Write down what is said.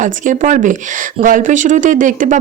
আজকের পর্বে গল্পের শুরুতেই দেখতে পাবো।